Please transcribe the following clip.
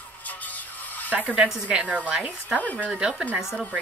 Backup dancers get in their life. That was really dope and nice little break.